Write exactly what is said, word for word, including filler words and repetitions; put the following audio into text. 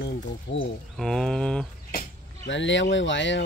ตัวผู้ อ๋อ มันเลี้ยงไม่ไหว